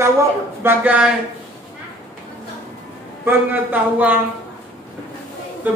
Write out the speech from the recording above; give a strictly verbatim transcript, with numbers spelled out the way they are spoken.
Sarawak sebagai pengetahuan.